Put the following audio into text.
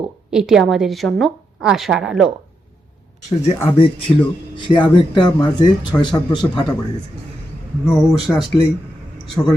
এটি আমাদের জন্য আশার আলো। যে আবেগ ছিল, সেই আবেগটা মাঝে 6-7 বছর ভাটা পড়ে গেছে। নববর্ষ আসলেই সকলে।